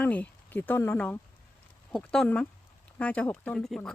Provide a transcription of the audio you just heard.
นี่ กี่ต้นเนาะน้อง หกต้นมั้ง น่าจะหกต้นทุกคน